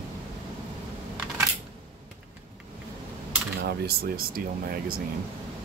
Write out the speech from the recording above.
And obviously a steel magazine.